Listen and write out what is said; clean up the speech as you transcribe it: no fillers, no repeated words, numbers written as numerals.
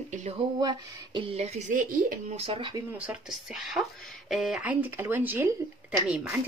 اللي هو الغذائي المصرح به من وزارة الصحة. عندك ألوان جل، تمام. عندك.